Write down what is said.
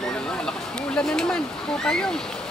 Ulan na naman. Po kayo.